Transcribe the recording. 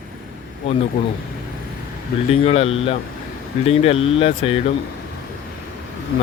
വന്നിക്കണു. ബിൽഡിങ്ങുകളെല്ലാം, ബിൽഡിങ്ങിന്റെ എല്ലാ സൈഡും.